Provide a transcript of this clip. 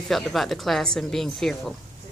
Felt about the class and being fearful.